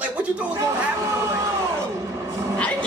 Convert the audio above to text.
Like, what you thought was gonna happen though? Like, I didn't.